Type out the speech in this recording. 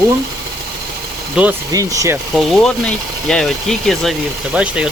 Він ще холодний, я його тільки завів. Це бачите, його.